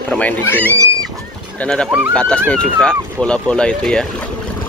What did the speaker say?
Bermain di sini. Dan ada pembatasnya juga, bola-bola itu ya.